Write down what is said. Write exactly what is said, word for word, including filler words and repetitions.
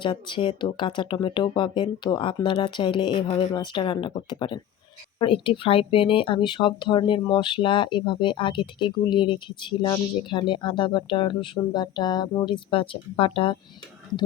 যাচ্ছে, তো কাঁচা টমেটোও পাবেন। তো আপনারা চাইলে এভাবে মাছটা রান্না করতে পারেন। একটি ফ্রাই প্যানে আমি সব ধরনের মশলা এভাবে আগে থেকে গুলিয়ে রেখেছিলাম, যেখানে আদা বাটা, রসুন বাটা, মরিচ বাটা।